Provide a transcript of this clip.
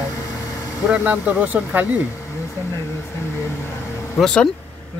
पूरा नाम त रोशन खाली। रोशन नहीं, रोशन। रोशन?